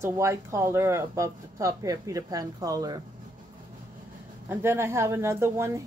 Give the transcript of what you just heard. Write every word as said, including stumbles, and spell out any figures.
A white collar above the top here, Peter Pan collar. And then I have another one.